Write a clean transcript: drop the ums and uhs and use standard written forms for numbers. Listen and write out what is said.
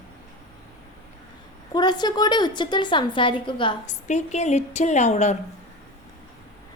കുറച്ചുകൂടി ഉച്ചത്തിൽ സംസാരിക്കുക. Speak a little louder.